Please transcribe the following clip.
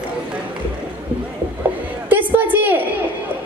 त्यसपछि।